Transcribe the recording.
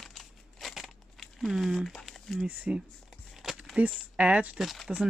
Let me see. This edge that doesn't